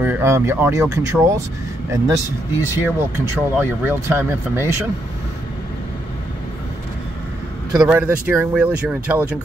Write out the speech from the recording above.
Your audio controls, and these here will control all your real-time information. To the right of the steering wheel is your intelligent